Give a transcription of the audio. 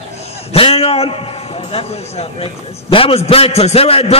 Hang on. That was breakfast. That was breakfast. Who had breakfast?